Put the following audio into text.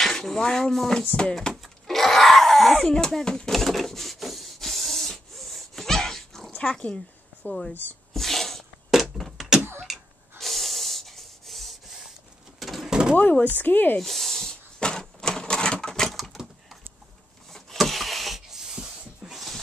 The wild monster. Messing up everything. Attacking floors. The boy was scared.